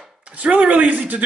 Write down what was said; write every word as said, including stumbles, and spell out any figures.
It's really, really easy to do.